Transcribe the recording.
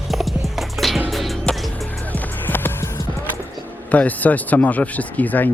To jest coś, co może wszystkich zainteresować.